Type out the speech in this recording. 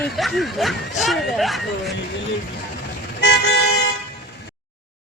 কি হচ্ছে দেখো।